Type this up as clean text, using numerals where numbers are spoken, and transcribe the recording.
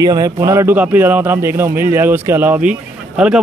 है पूना लड्डू काफ़ी ज़्यादा मात्रा में देखने को मिल जाएगा। उसके अलावा भी हल्का।